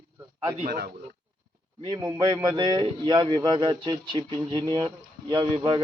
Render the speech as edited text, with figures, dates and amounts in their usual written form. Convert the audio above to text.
आधी मी मुंबईमध्ये या विभागाचे चीफ इंजिनियर, या विभागा.